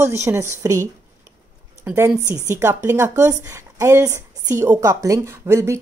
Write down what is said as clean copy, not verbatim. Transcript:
Position is free, then CC coupling occurs, else CO coupling will be